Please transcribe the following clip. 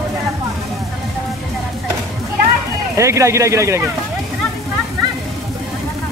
ए गिरा गिरा गिरा गिरा गिरा।